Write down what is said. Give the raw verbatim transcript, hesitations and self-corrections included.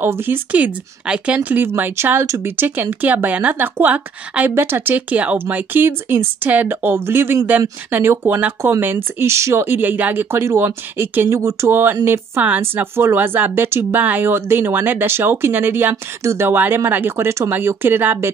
Of his kids. I can't leave my child to be taken care by another quack. I better take care of my kids instead of leaving them. Na nĩ ũkuona comments icio iria iragĩkorirwo ikĩnyugutwo nĩ fans na followers a Betty Bayo thĩinĩ wa nenda cia ũkinyanĩria, thutha wa arĩa maragĩkoretwo magĩũkĩrĩra.